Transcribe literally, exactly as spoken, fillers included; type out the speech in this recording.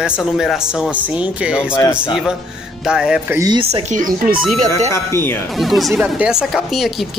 Essa numeração assim, que é Não exclusiva da época. Isso aqui, inclusive E a até capinha. Inclusive até essa capinha aqui, porque